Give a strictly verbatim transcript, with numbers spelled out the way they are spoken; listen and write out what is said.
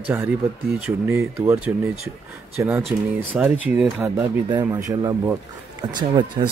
हरी पत्ती चुन्नी, तुअर चुन्नी, चना चुन्नी, सारी चीज़ें खाता पीता है माशाल्लाह, बहुत अच्छा बच्चा।